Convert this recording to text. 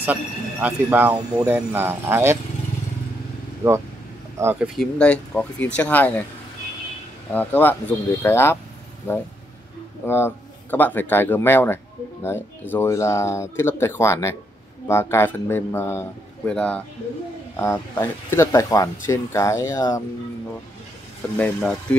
Sắt AFEBAO model là AS. Rồi, cái phím đây có cái phím set 2 này, các bạn dùng để cài app đấy. Các bạn phải cài Gmail này đấy, rồi là thiết lập tài khoản này và cài phần mềm về là thiết lập tài khoản trên cái phần mềm.